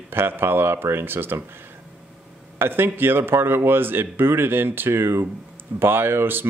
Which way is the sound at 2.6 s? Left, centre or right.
Right.